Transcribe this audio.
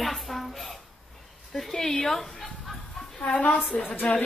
Basta. Perché io? No, sei esagerati.